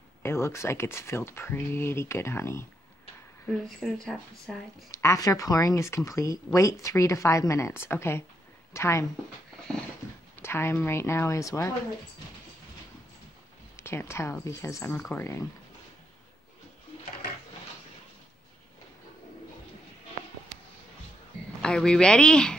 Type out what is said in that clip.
It looks like it's filled pretty good, honey. I'm just going to tap the sides. After pouring is complete, wait 3 to 5 minutes. Okay, time. Time right now is what? Toilet. Can't tell because I'm recording. Are we ready?